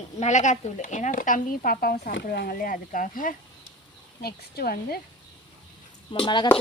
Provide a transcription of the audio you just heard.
மிளகாத்தூள், ஏன்னா தம்பியும் பாப்பாவும் சாப்பிடுவாங்க இல்லையா, அதுக்காக. நெக்ஸ்ட்டு வந்து மிளகாத்தூள்.